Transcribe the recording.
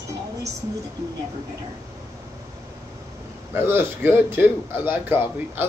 Always smooth, never bitter. That looks good, too. I like coffee. I